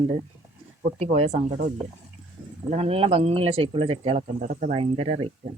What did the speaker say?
പൊട്ടിപ്പോയ സങ്കടവും ഇല്ല. നല്ല നല്ല ഭംഗിയുള്ള ഷേപ്പുള്ള ചട്ടികളൊക്കെ ഉണ്ട്. അതൊക്കെ ഭയങ്കര റേറ്റാണ്.